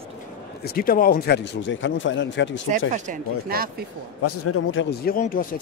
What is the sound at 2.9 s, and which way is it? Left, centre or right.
Speech, right.